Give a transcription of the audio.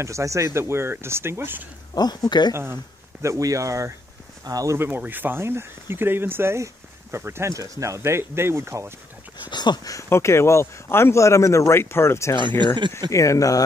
I say that we're distinguished. Oh, okay. That we are a little bit more refined, you could even say. But pretentious, no, they would call us pretentious. Okay, well, I'm glad I'm in the right part of town here in